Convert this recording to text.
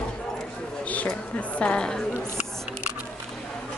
Shirt that says